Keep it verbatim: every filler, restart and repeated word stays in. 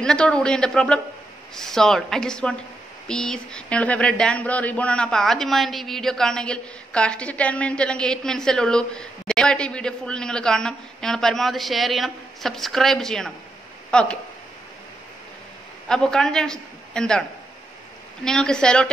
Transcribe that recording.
ഇന്നത്തോടുകൂടി എന്റെ problem solve. I just want peace. ഞങ്ങളുടെ favourite Dan bro reborn ആണ്. അപ്പോൾ ആദ്യമായി എന്റെ ഈ വീഡിയോ കാണണമെങ്കിൽ കഷ്ടിച്ച് ടെൻ മിനിറ്റ് അല്ലെങ്കിൽ എയ്റ്റ് മിനിറ്റ്സ് അല്ലേ ഉള്ളൂ. ദയവായിട്ട് ഈ വീഡിയോ ഫുൾ നിങ്ങൾ കാണണം. ഞങ്ങൾ പരമാവധി ഷെയർ ചെയ്യണം, സബ്സ്ക്രൈബ് ചെയ്യണം. ഓക്കെ, അപ്പോൾ കൺജങ്ഷൻ എന്താണ്? നിങ്ങൾക്ക് സെലോ.